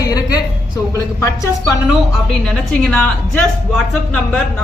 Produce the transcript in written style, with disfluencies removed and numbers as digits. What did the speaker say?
இருக்கு. ஸோ உங்களுக்கு பர்ச்சேஸ் பண்ணணும் அப்படின்னு நினைச்சீங்கன்னா just WhatsApp number.